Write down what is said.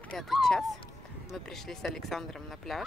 Пятый час. Мы пришли с Александром на пляж.